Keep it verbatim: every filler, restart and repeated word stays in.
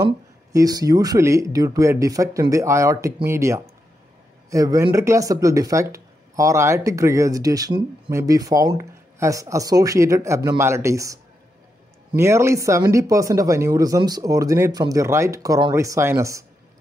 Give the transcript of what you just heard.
Is usually due to a defect in the aortic media. A ventricular septal defect or aortic regurgitation may be found as associated abnormalities. Nearly seventy percent of aneurysms originate from the right coronary sinus.